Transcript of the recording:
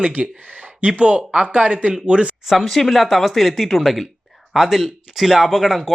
ഇപ്പോൾ അക്കാര്യത്തിൽ ഒരു സംശയമില്ലാത്ത അവസ്ഥയിൽ എത്തിയിട്ടുണ്ടെങ്കിൽ അതിൽ ചില അപകടം.